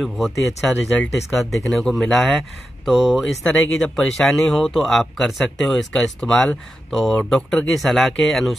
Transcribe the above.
बहुत ही अच्छा रिजल्ट इसका देखने को मिला है। तो इस तरह की जब परेशानी हो तो आप कर सकते हो इसका इस्तेमाल। तो डॉक्टर की सलाह के अनुसार।